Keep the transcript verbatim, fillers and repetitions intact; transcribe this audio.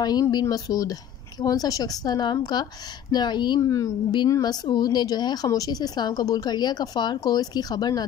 बिन मसूद। कौन सा शख्स था नाम का? नईम बिन मसूद ने जो है ख़ामोशी से इस्लाम कबूल कर लिया, कफ़ार को इसकी खबर ना।